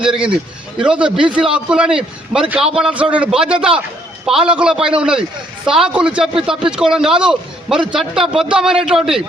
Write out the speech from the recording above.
జరిగింది. ఈరోజు బీసీల హక్కులని మరి కాపాడాల్సినటువంటి బాధ్యత పాలకుల పైన ఉన్నది. సాకులు చెప్పి తప్పించుకోవడం కాదు, మరి చట్టబద్ధమైనటువంటి.